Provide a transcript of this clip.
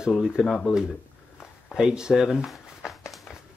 Absolutely could not believe it. Page 7.